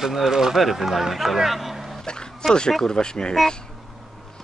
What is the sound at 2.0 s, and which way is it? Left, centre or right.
Bow-wow, left.